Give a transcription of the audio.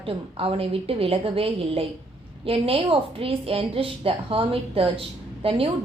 மட்டும் அவனை விட்டு விலகவே இல்லை. A nave of trees enriched the hermit thatch. The new.